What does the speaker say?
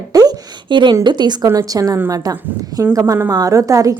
ఈ రెండు తీసుకొని వచ్చాను అనమాట. ఇంకా మనం 6వ తారీఖు.